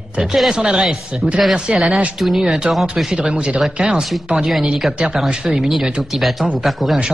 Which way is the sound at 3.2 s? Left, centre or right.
Right.